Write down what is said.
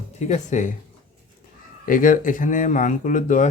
ঠিক আছে? এখানে মানগুলো দেওয়া।